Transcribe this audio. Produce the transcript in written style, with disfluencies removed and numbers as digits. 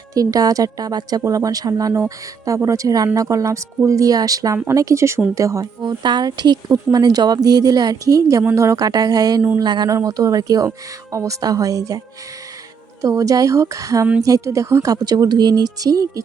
3টা 4টা বাচ্চা পোলাপান সামলানো, তারপর হচ্ছে রান্না করলাম, স্কুল দিয়ে আসলাম, অনেক কিছু শুনতে হয়। তো তার ঠিক মানে জবাব দিয়ে দিলে আর কি, যেমন ধরো কাটা ঘায়ে নুন লাগানোর মতো আর কি অবস্থা হয়ে যায়। তো যাই হোক, এই তো দেখো কাপড় চোপড় ধুয়ে নিচ্ছি।